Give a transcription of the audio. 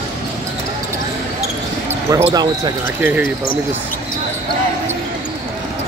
Wait, hold on one second. I can't hear you, but let me just.